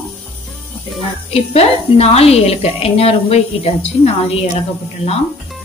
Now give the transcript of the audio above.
இப்போ 4 ஏலக்காய், எண்ணெய் ரொம்ப ஹீட் ஆச்சு, 4 ஏலக்காய் போட்டுடலாம்.